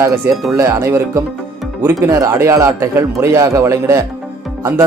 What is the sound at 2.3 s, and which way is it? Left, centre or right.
A man's voice, right.